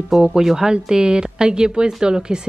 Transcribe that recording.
Tipo cuello halter. Aquí he puesto los que